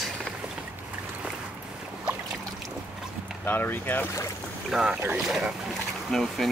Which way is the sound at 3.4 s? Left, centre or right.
Left.